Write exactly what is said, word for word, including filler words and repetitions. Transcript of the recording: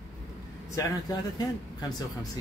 سعرها ثلاثتين خمسة وخمسين.